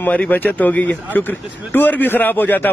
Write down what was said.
हमारी बचत हो गई है, शुक्र। टूर भी खराब हो जाता।